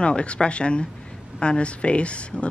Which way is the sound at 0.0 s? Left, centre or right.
Left.